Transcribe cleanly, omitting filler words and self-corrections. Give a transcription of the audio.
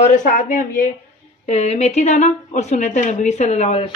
और साथ में हम ये मेथी दाना और सुन्नत नबी सल्लल्लाहु अलैहि।